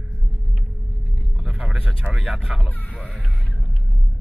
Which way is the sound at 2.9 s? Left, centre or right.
Left.